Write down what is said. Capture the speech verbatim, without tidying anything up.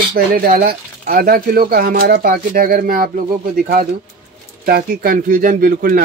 पहले डाला आधा किलो का हमारा पैकेट, अगर मैं आप लोगों को दिखा दूं ताकि कंफ्यूजन बिल्कुल ना।